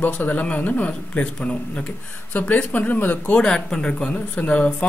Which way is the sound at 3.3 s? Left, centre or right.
Centre.